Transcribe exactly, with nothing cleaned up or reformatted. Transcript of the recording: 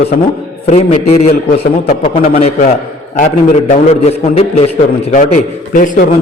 కోసము, free material కోసము తప్పకుండా మన యొక్క యాప్ని మీరు డౌన్లోడ్ చేసుకోండి ప్లే స్టోర్ నుంచి. కాబట్టి ప్లే స్టోర్ నుంచి.